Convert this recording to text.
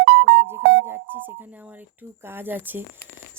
তো যেখানে যাচ্ছি সেখানে আমার একটু কাজ আছে।